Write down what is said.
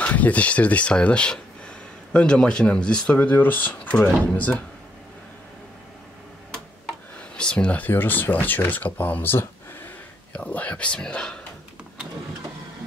Yetiştirdik sayılır. Önce makinemizi stop ediyoruz. Pro. Bismillah diyoruz ve açıyoruz kapağımızı. Ya Allah ya Bismillah.